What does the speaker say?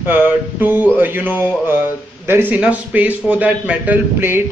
there is enough space for that metal plate.